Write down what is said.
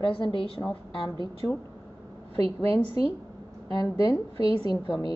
Representation of amplitude, frequency and then phase information.